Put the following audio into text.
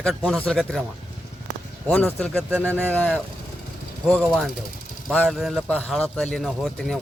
Cut phone ಹಚ್ಚಲ್ಕತ್ರಿ ಅವ. Phone ಹಚ್ಚಲ್ಕತ್ತನೇ ಹೋಗವ ಅಂದೆವು. ಬಾರಲ್ಲಪ್ಪ ಹಾಳತ್ತಲ್ಲಿ ನಾ ಹೋಗ್ತೀನಿ.